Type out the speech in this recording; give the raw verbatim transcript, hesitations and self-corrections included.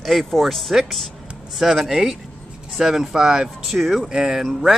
A four six seven eight seven five two and red.